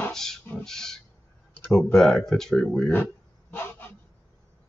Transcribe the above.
Let's go back. That's very weird.